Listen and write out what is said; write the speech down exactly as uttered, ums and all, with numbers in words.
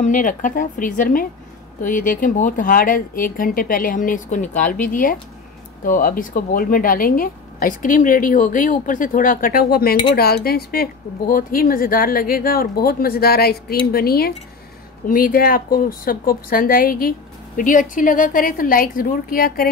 हमने रखा था फ्रीज़र में, तो ये देखें बहुत हार्ड है। एक घंटे पहले हमने इसको निकाल भी दिया है। तो अब इसको बोल में डालेंगे। Ice cream ready हो गई। ऊपर से थोड़ा कटा हुआ मैंगो डाल दें इस पर, तो बहुत ही मज़ेदार लगेगा और बहुत मज़ेदार आइसक्रीम बनी है। उम्मीद है आपको सबको पसंद आएगी। वीडियो अच्छी लगा करे तो लाइक ज़रूर किया करें।